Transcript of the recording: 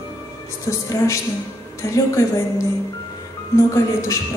С той страшной, далекой войны много лет уж.